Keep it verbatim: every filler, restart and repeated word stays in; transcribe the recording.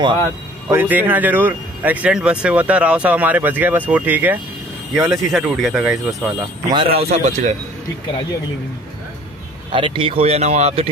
हुआ। हाँ, तो और ये देखना जरूर, एक्सीडेंट बस से हुआ था। राव साहब हमारे बच गए बस, वो ठीक है। ये वाला शीशा टूट गया था गाइस बस वाला, हमारे राव साहब बच गए। ठीक करा लिया अगले दिन। अरे ठीक हो या ना हो, आप तो।